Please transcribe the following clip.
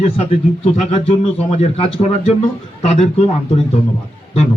সাথে যুক্ত থাকার জন্য, সমাজের কাজ করার জন্য তাদেরকেও আন্তরিক ধন্যবাদ। ধন্যবাদ।